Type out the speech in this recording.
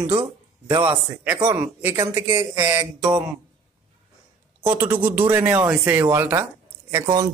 কিন্তু দেওয়া আছে। এখন এখান থেকে একদম কতটুকু দূরে নেওয়া হয়েছে এই ওয়ালটা। এখন।